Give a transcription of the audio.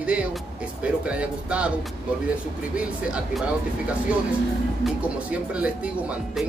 Video. Espero que les haya gustado. No olviden suscribirse, activar las notificaciones y como siempre les digo, mantengan.